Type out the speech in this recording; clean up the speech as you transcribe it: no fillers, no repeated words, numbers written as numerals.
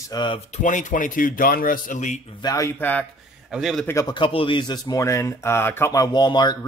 Of 2022 Donruss Elite Value Pack. I was able to pick up a couple of these this morning. I caught my Walmart.